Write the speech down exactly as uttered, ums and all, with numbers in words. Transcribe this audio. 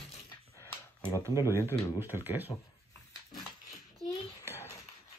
Al ratón de los dientes les gusta el queso. Sí.